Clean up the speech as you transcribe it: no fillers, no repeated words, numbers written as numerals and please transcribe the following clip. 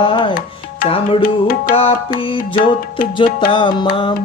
ચામડું કાપી જોત જોતામાં.